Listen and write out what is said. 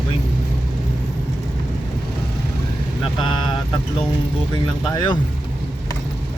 Booking. Naka tatlong booking lang tayo.